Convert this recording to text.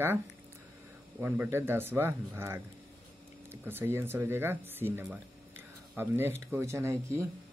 का 1/10वां भाग। इसका सही आंसर हो जाएगा सी नंबर। अब नेक्स्ट क्वेश्चन है कि।